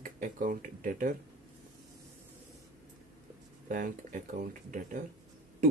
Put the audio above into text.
Account debtor, bank account debtor.